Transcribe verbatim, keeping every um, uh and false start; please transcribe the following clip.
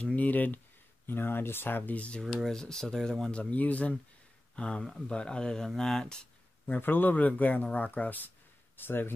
Needed. You know, I just have these Zoruas, so they're the ones I'm using. Um, but other than that, we're gonna put a little bit of glare on the Rockruffs so that we can